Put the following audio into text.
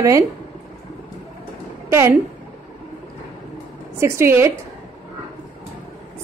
7, 10, 68.